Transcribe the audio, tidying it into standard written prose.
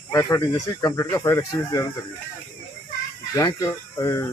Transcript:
Fire fighting చేసి కంప్లీట్గా fire extinguish చేయడం జరిగింది. బ్యాంక్.